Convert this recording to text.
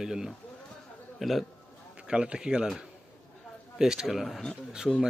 জন্য। এটা কালারটা কী colour? Paste colour, হ্যাঁ, সুরমা।